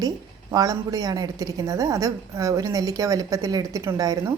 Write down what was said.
വാളംപുളിയാണ് എടുത്തിരിക്കുന്നത്. അത് ഒരു നെല്ലിക്ക വലിപ്പത്തിൽ എടുത്തിട്ടുണ്ടായിരുന്നു.